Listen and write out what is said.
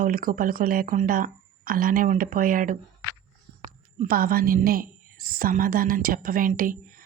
ఉలుకు పలుకు లేకుండా అలానే ఉండిపోయాడు. బావా నిన్నే, సమాధానం చెప్పవేంటి?